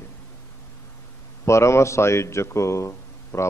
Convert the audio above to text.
परम सायुज्य को प्राप्त।